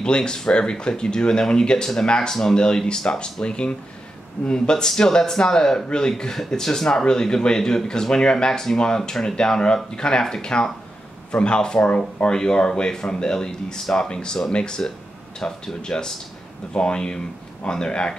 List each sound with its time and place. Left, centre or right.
0.0 s speech: left